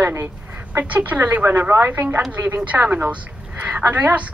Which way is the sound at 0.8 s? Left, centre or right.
Right.